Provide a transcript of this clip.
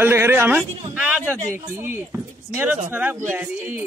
कहिलेदेखि आमा? आजदेखि मेरो छोरा बुहारी।